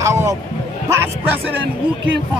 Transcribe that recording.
Our past president who came from.